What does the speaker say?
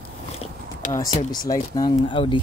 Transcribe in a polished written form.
Service light ng Audi.